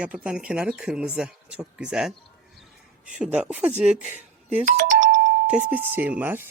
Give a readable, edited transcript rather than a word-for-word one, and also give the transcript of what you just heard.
Yaprakların kenarı kırmızı. Çok güzel. Şurada ufacık bir tespih çiçeğim var.